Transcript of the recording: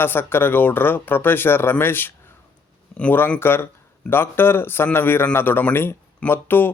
ಸಕ್ಕರಗೌಡ್ರ, professor Ramesh ಮುರಂಕರ್, doctor ಸಣ್ಣವೀರಣ್ಣ Dodamani ಮತ್ತು.